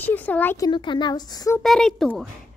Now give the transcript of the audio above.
Deixe o seu like no canal Super Heitor.